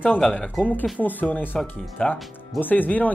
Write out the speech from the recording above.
Então, galera, como que funciona isso aqui, tá? Vocês viram